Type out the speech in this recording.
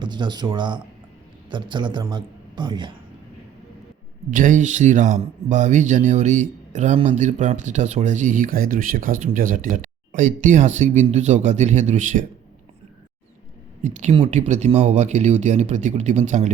प्रतिष्ठा सोहळा. तर चला तर मग पाहूया. जय श्रीराम. 22 जानेवारी राम मंदिर प्राणप्रतिष्ठा सोहळ्याची ही काही दृश्य खास तुमच्यासाठी. ऐतिहासिक बिंदू चौकातील हे दृश्य. इतकी मोठी प्रतिमा उभा केली होती आणि प्रतिकृती पण चांगली.